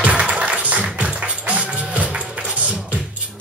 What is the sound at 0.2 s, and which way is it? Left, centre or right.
Music, right.